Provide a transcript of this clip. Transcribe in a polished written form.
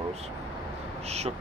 Shook.